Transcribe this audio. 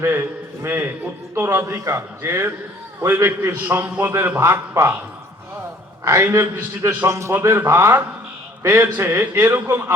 মেয়ে উত্তরাধিকার, যে ওই ব্যক্তির সম্পদের ভাগ পায়, আইনের দৃষ্টিতে সম্পদের ভাগ পেয়েছে, এরকম।